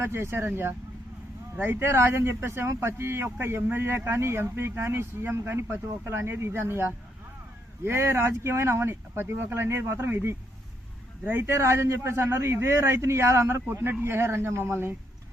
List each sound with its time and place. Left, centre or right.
0.0 s a man's voice: right
7.9 s a man's voice: right